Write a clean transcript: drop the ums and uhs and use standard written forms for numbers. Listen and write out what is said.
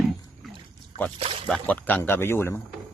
กดแบบกดกังกันไปอยู่เลยมั้ง